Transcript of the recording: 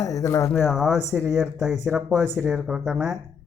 இதில் வந்து ஆசிரியர் சிறப்பாசிரியர்களுக்கான.